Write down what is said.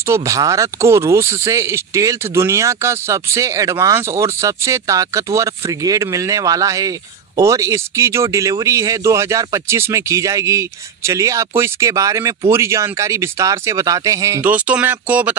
तो भारत को रूस से स्टेल्थ दुनिया का सबसे एडवांस और सबसे ताकतवर फ्रिगेट मिलने वाला है और इसकी जो डिलीवरी है 2025 में की जाएगी। चलिए आपको इसके बारे में पूरी जानकारी विस्तार से बताते हैं। दोस्तों मैं आपको बता